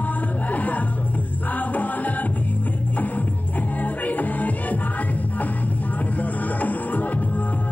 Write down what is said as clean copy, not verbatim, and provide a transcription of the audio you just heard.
Body shot.